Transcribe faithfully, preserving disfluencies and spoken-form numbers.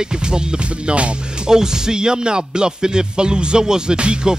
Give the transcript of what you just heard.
Take it from the phenom. O C, I'm not bluffing. If I lose, I was a decoy.